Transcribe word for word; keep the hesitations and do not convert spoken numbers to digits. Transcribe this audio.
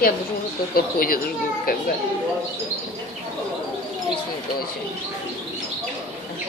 Я уже только ходят, ждут, когда. Вкусненько очень.